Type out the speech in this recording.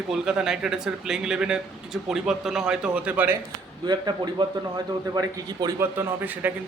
Kolkata night রাইডার্সের playing ইলেভেনে কিছু পরিবর্তনও হয়তো হতে পারে, দু একটা পরিবর্তনও হয়তো হতে পারে। কী কী পরিবর্তন হবে সেটা কিন্তু।